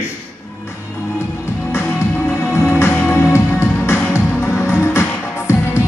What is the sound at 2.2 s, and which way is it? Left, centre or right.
Music, left.